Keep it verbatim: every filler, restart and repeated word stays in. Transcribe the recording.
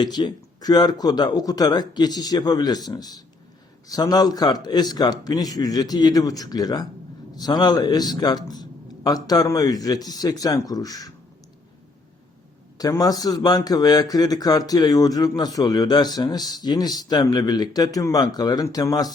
Q R koda okutarak geçiş yapabilirsiniz. Sanal kart, S-kart biniş ücreti yedi buçuk lira. Sanal S-kart aktarma ücreti seksen kuruş. Temassız banka veya kredi kartıyla yolculuk nasıl oluyor derseniz, yeni sistemle birlikte tüm bankaların temas